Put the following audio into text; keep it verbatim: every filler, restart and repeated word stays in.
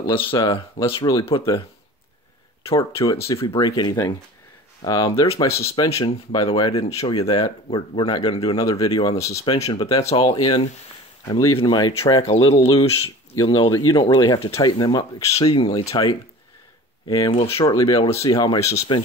Let's, uh, let's really put the torque to it and see if we break anything. Um, there's my suspension, by the way. I didn't show you that. We're, we're not gonna do another video on the suspension, but that's all in. I'm leaving my track a little loose. You'll know that you don't really have to tighten them up exceedingly tight. And we'll shortly be able to see how my suspension